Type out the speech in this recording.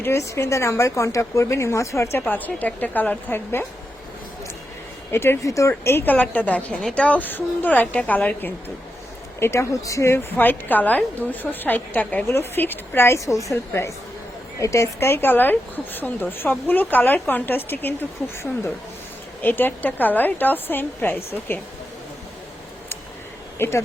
Video screen the number contact করবেন, imo WhatsApp আছে। এটা একটা কালার থাকবে। এটার ভিতর এই কালারটা দেখেন, এটাও সুন্দর একটা কালার কিন্তু। এটা হচ্ছে হোয়াইট কালার, 260 টাকা। এগুলো fixed price, wholesale price. এটা স্কাই কালার, খুব সুন্দর। সবগুলো কালার কন্ট্রাস্টে কিন্তু খুব সুন্দর। এটা একটা কালার, এটাও সেম প্রাইস, ওকে। এটা।